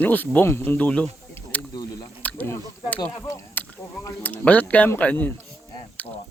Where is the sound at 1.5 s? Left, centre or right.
Centre.